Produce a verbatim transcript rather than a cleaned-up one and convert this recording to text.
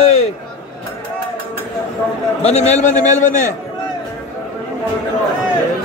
ಬನ್ನಿ ಮೇಲ್ ಬನ್ನಿ ಮೇಲ್ ಬನ್ನಿ.